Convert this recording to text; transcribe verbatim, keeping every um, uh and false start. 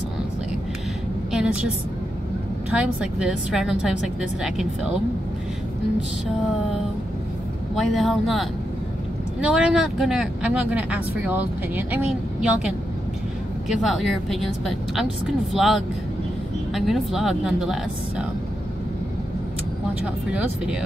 Honestly. And it's just times like this, random times like this, that I can film. And so why the hell not? You know what? I'm not gonna I'm not gonna ask for y'all's opinion. I mean, y'all can give out your opinions, but I'm just gonna vlog. I'm gonna vlog nonetheless, so watch out for those videos.